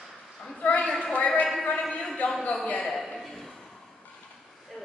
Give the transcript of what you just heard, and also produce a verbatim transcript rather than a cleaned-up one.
I'm throwing your toy right in front of you. Don't go get it.